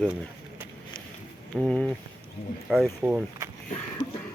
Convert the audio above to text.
iPhone.